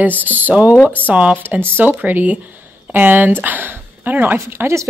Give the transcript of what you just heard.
Is so soft and so pretty, and I don't know, I just feel